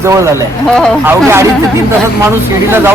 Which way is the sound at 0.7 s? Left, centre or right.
Centre.